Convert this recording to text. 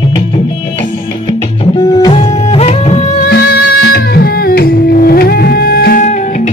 (no speech)